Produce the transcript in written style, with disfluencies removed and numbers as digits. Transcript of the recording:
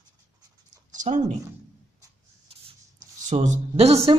surrounding. So this is simple.